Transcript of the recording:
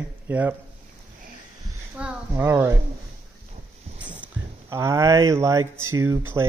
Yep. Well. All right. I like to play.